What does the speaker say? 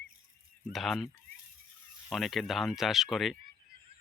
ধান, অনেকে ধান চাষ করে।